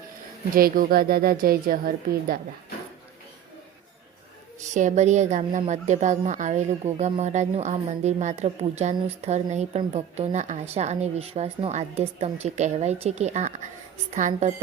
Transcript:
જય ગોગા દાદા, જય જહરપીર દાદા. શેબરિયા ગામના મધ્ય ભાગમાં આવેલું ગોગા મહારાજનું આ મંદિર માત્ર પૂજાનું સ્થળ નહીં, પણ ભક્તોના આશા અને વિશ્વાસનો આદ્યસ્તંભ છે. કહેવાય છે કે આ સ્થાન પર.